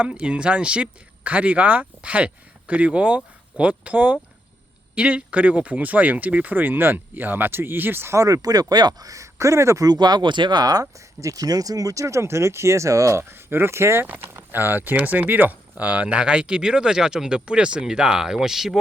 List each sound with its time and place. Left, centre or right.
0.0 s speech: centre
8.1 s speech: right
9.8 s speech: right; by 18.8 s centre